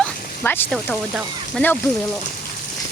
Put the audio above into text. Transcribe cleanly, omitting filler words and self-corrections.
Бачите, ото вода? Мене облило.